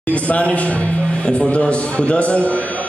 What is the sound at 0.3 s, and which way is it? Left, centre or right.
A man's voice, left.